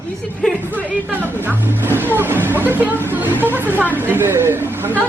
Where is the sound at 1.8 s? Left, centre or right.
Right.